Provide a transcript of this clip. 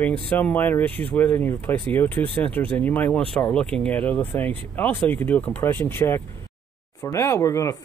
Some minor issues with it and you replace the O2 sensors, and you might want to start looking at other things. Also, you could do a compression check. For now, we're going to